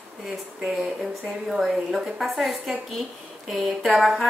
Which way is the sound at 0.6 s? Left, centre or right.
Centre.